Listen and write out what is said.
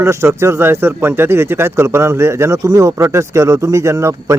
Structure जाय sir, पंचायतीक हेची कांयच कल्पना नासली. जेन्ना तुमी हो प्रोटेस्ट केलो, तुमी जेन्ना.